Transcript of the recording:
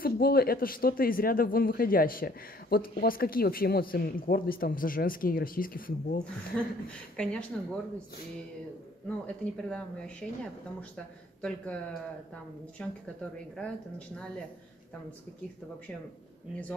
Футбола — это что-то из ряда вон выходящее. Вот у вас какие вообще эмоции? Гордость там за женский и российский футбол? Конечно, гордость. И, ну, это непередаваемые ощущения, потому что только там девчонки, которые играют, и начинали там с каких-то вообще низов.